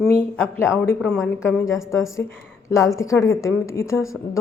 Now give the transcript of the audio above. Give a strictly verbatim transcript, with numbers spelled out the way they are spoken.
मी आपल्या आवडीप्रमाणे कमी जास्त असे लाल तिखट घेते. मी इथं.